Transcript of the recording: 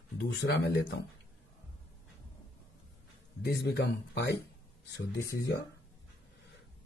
दूसरा मैं लेता हूं, this become pi, so this is your.